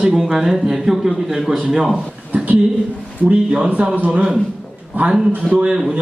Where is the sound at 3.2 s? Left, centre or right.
Right.